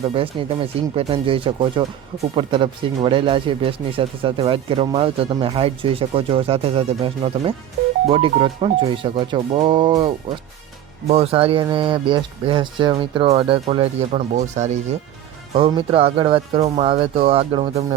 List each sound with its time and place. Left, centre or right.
0.1 s speech: right
11.1 s speech: right